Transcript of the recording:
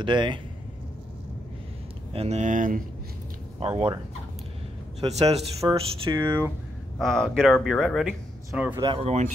The day, and then our water. So it says first to get our burette ready. So in order for that, we're going